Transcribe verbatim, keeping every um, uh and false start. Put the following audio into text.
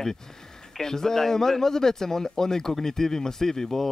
כן, שזה, מה, מה זה בעצם עונג קוגניטיבי מסיבי? בוא.